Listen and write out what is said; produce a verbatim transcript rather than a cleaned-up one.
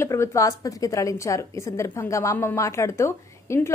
ప్రభుత్వ ఆసుపత్రికి తరలించారు. ఈ సందర్భంగా మా అమ్మ మాట్లాడుతూ ఇంట్లో